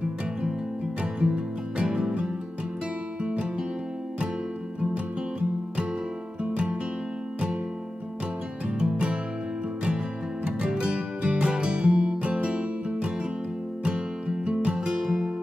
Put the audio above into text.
(no speech)